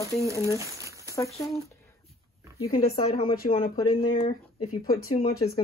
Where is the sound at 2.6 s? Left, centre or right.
Centre.